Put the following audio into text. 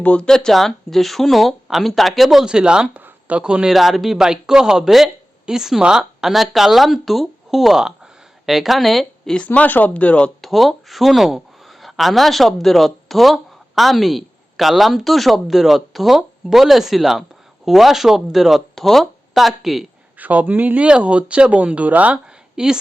বলতে চান যে শুনো, আমি তাকে বলছিলাম, তখন এর আরবি বাক্য হবে ইসমা আনা কালামতু হুয়া। এখানে ইসমা শব্দের অর্থ শুনো, আনা শব্দের অর্থ আমি, কালামতু শব্দের অর্থ বলেছিলাম, হুয়া শব্দের অর্থ তাকে। সব মিলিয়ে হচ্ছে বন্ধুরা।